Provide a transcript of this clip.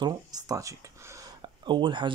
Électrostatique. أول حاجة.